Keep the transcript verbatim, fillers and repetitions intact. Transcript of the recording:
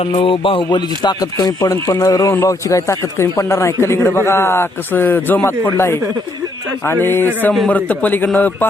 मित्रांनो, बाहुबलीची ताकद कमी पडन, पण रोहन भाऊची काही ताकद कमी पडणार नाही. कलिंगड बघा कसं जोमात पडलं आहे आणि समर्थ पलीकडनं.